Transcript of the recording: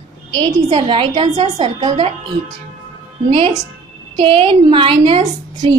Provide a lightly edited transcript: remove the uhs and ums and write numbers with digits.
8 is the right answer. Circle the 8. Next, 10 minus 3.